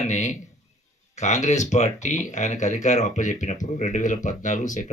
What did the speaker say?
Congress party ఆయనకు అధికారం అప్పచెప్పినప్పుడు 2014.